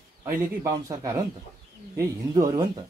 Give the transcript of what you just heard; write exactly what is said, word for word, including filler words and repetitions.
अहिलेकै बाहुन सरकार हो नि त, यही हिन्दूहरू हो नि त।